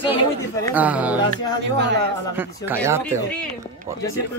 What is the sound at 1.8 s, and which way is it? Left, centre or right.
Speech, right.